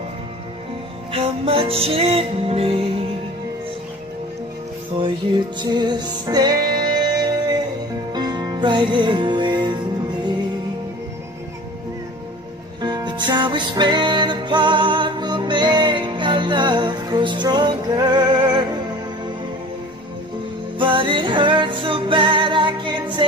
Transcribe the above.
How much it means for you to stay right here with me. The time we spend apart will make our love grow stronger. But it hurts so bad I can't take.